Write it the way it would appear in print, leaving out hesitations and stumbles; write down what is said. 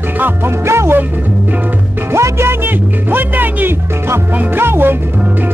Ahomka wom. Wɔgye nyi, wonda nyi, ahomka wom.